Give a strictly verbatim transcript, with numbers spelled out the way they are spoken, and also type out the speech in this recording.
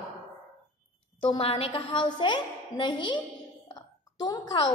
तो माँ ने कहा उसे, नहीं, तुम खाओ।